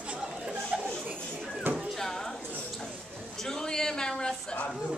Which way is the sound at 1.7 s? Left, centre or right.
Right.